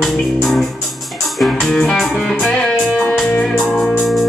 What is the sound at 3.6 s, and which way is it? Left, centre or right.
Music, centre.